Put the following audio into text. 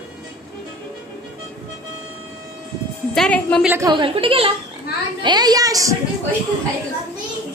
जा रे, मम्मीला खाऊ घाल. कुठे गेला? ए यश.